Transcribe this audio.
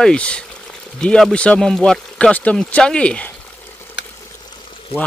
Guys, dia bisa membuat custom canggih.